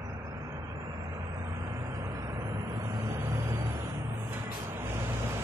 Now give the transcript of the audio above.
(no speech)